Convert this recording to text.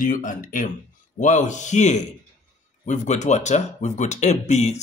W and M. While here we've got what? We've got A, B,